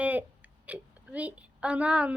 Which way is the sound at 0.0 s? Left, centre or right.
Right.